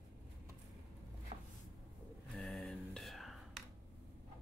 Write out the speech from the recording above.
And.